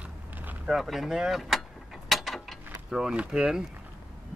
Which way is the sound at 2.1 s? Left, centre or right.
Centre.